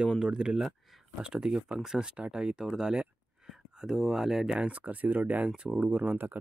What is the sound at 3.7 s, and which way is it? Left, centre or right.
Speech, centre.